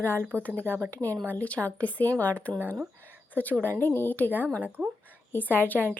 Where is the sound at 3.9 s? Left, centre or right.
Left.